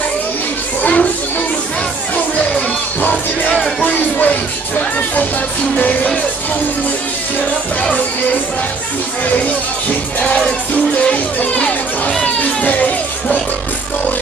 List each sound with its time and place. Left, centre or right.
0.8 s children playing: left
2.3 s music: left
10.7 s music: left